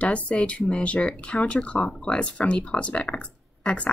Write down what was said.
Does say to measure counterclockwise from the positive x-axis.